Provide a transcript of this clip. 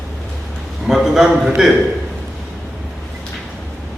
मतदान घटेल.